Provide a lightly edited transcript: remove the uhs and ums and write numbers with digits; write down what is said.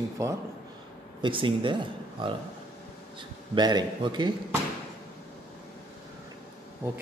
For fixing the bearing. Okay.